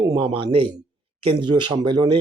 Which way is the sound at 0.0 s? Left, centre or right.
Centre.